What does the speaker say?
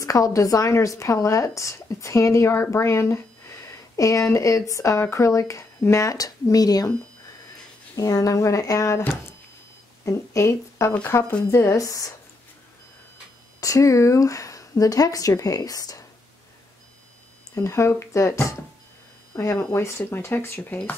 It's called Designer's Palette. It's Handiart brand, and it's acrylic matte medium. And I'm going to add an eighth of a cup of this to the texture paste and hope that I haven't wasted my texture paste.